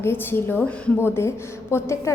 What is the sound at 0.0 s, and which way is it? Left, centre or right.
A woman's voice, centre.